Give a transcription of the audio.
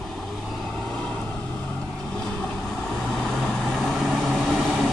(no speech)